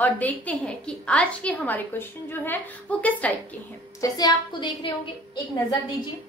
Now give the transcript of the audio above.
और देखते हैं कि आज के हमारे क्वेश्चन जो है वो किस टाइप के हैं। जैसे आपको देख रहे होंगे, एक नजर दीजिए।